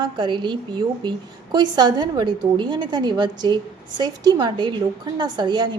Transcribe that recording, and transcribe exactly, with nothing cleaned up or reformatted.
કરેલી પીઓપી કોઈ સાધન વડે તોડી અને તેની વચ્ચે સેફટી માટે લોખંડના સળિયાની.